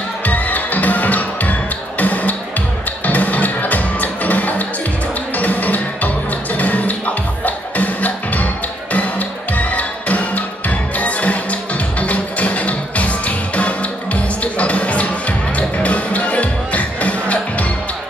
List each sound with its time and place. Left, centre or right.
0.2 s music: left
9.6 s music: left
14.4 s music: left